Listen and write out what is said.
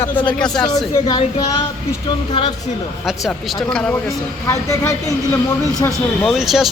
আপনাদের কাছে আসছে? গাড়িটা পিস্টন খারাপ ছিল। আচ্ছা, পিস্টন খারাপ হয়ে গেছে। খাইতে খাইতে ইঞ্জিনে মোবিল শেষ হয়ে গেছে। মোবিল শেষ।